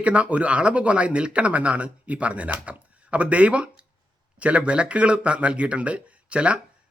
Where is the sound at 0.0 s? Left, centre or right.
Right.